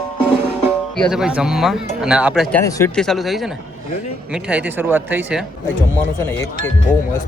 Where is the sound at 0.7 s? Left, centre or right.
Centre.